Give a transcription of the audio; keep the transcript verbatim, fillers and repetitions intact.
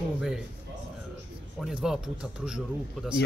Kome, on je dva puta pružio ruku da se.